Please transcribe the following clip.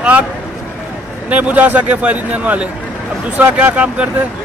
आग नहीं बुझा सके फायर इंजन वाले। अब दूसरा क्या काम करते?